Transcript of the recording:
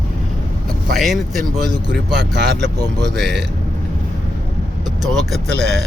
பயணத்தின் போது குறிப்பாக காரில் போகும்போது துவக்கத்தில்.